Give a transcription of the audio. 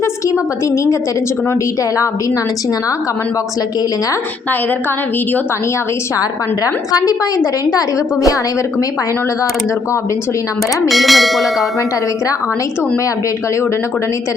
இந்த ஸ்கீமை பற்றி நீங்கள் தெரிஞ்சுக்கணும் டீட்டெயிலாக அப்படின்னு நினச்சிங்கன்னா கமெண்ட் பாக்ஸில் கேளுங்க. நான் இதற்கான வீடியோ தனியாகவே ஷேர் பண்ணுறேன். கண்டிப்பாக இந்த ரெண்டு அறிவிப்புமே அனைவருக்குமே பயனுள்ளதாக இருந்திருக்கும் அப்படின்னு சொல்லி நம்புகிறேன். மேலும் இது போல் கவர்மெண்ட் அறிவிக்கிற அனைத்து உண்மை அப்டேட்களையும் உடனுக்குடனே.